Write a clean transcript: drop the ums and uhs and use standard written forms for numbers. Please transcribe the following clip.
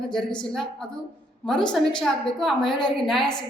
ಜರುಗಿಸಿಲ್ಲ. ಅದು ಮರು ಸಮೀಕ್ಷೆ ಆಗಬೇಕು, ಆ ಮಹಿಳೆಯರಿಗೆ ನ್ಯಾಯ.